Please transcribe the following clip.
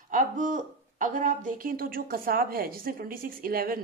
अब अगर आप देखें तो जो कसाब है जिसने 26/11।